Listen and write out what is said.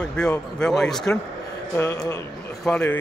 Bio veoma iskren, hvalio.